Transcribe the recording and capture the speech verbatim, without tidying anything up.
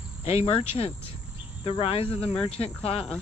A merchant. The rise of the merchant class.